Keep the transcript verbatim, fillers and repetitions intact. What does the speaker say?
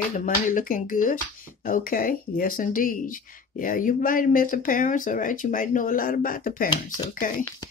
The money looking good. Okay. Yes, indeed. Yeah, you might have met the parents, all right. You might know a lot about the parents, okay?